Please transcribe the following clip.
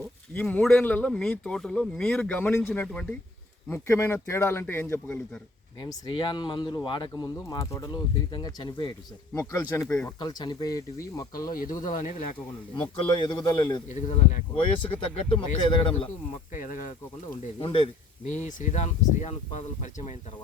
ఈ 3 ఏళ్లలో మీ తోటలో మీరు గమనించినటువంటి ముఖ్యమైన తేడాలంటే ఏం చెప్పగలుగుతారు? మేము శ్రీయాన్ మందులు వాడక ముందు మా తోటలో విపరీతంగా చనిపోయేటివి సార్. మొక్కలు చనిపోయాయి. మొక్కలు చనిపోయేటివి, మొక్కల్లో ఎదుగుదల అనేది లేకుండా ఉండేది. మొక్కల్లో ఎదుగుదల లేదు. ఎదుగుదల లేకుండా, వయసుకు తగ్గట్టు మొక్క ఎదగడంలా, మొక్క ఎదగకోకుండా ఉండేది. మీ శ్రీయాన్ ఉత్పాదనలు పరిచయం అయిన తర్వాత.